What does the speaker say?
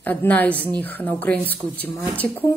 Одна из них на украинскую тематику.